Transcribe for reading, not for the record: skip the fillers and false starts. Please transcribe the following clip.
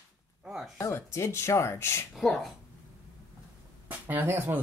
Gosh. Well, it did charge. And I think that's one of the